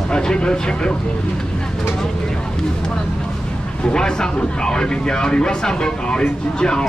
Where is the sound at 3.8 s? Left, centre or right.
Centre.